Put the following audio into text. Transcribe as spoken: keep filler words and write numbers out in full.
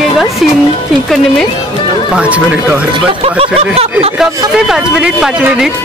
लगेगा सीन ठीक करने में? पाँच मिनट और, बस पाँच मिनट। कब से पाँच मिनट पाँच मिनट?